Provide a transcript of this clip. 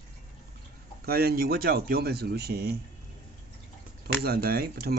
ကာရန်ညီဝါကျကိုပြောမယ်ဆိုလို့ရှိရင်ထုံးစံတိုင်းပထမ